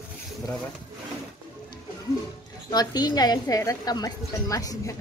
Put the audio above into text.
Berapa? Rotinya yang saya rekam, Mas, bukan masnya.